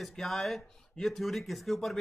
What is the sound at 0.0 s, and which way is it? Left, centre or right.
Speech, centre.